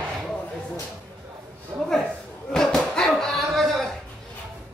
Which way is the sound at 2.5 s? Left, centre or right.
Centre.